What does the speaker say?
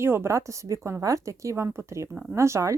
І обрати собі конверт, який вам потрібно. На жаль,